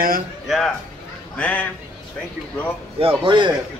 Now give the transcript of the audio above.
Yeah, man. Thank you, bro. Yo, bro, yeah.